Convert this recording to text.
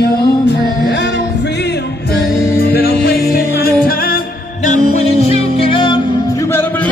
I don't feel that I'm wasting my time. Not when it's you, girl. You better believe.